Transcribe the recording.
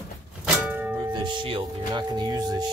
Remove this shield. You're not going to use this